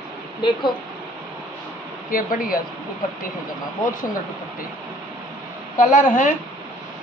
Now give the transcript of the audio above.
देखो, ये बढ़िया दुपट्टे हैं जमा, बहुत सुंदर दुपट्टे, कलर हैं।